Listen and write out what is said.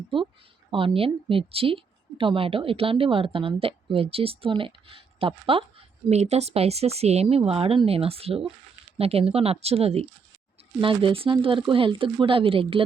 Onion, మిర్చి, tomato ఇట్లాంటివి వాడతాను అంతే. వెజ్జెస్తోనే తప్ప మిగతా స్పైసెస్ ఏమి వాడను నేను అసలు. నాకు ఎందుకో నచ్చదు అది. నాకు తెలిసినంతవరకు హెల్త్కి కూడా అవి రెగ్యులర్.